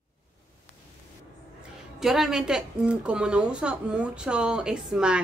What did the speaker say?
Yo realmente, como no uso mucho esmalte,